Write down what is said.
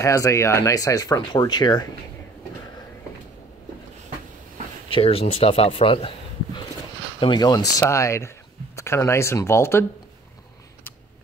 Has a nice size front porch here. Chairs and stuff out front. Then we go inside. It's kind of nice and vaulted.